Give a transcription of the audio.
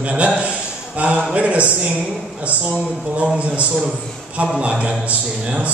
About that. We're going to sing a song that belongs in a sort of pub-like atmosphere now.